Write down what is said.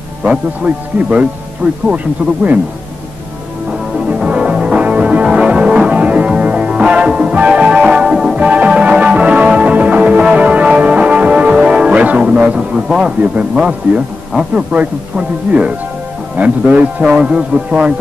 But the sleek ski boats threw caution to the wind. Race organisers revived the event last year after a break of 20 years, and today's challengers were trying to